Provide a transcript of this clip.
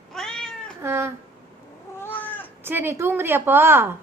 ஆ சரி, நீ தூங்குறியாப்போ?